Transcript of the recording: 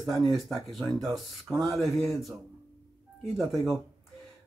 Zdanie jest takie, że oni doskonale wiedzą. I dlatego